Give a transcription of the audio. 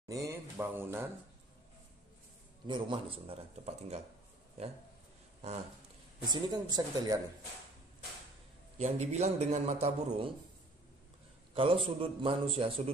Ini bangunan, ini rumah nih sebenarnya, tempat tinggal, ya. Nah, di sini kan bisa kita lihat nih. Yang dibilang dengan mata burung, kalau sudut manusia, sudut